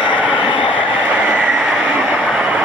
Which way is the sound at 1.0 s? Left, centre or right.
Right.